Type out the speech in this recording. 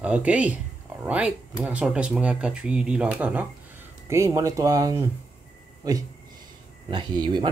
Okay, alright, mga kasortes, mga ka-3D Lotto, no? Okay, mo nito ang, uy, nahiwi man.